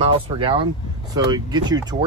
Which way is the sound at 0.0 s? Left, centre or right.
Centre.